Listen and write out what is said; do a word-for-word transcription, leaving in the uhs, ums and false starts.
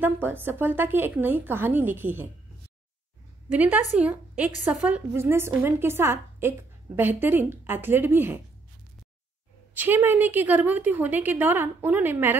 दम पर सफलता की एक नई कहानी लिखी है। विनीता सिंह एक सफल बिजनेस वुमेन के साथ एक बेहतरीन एथलीट भी है। छह महीने की गर्भवती होने के दौरान उन्होंने।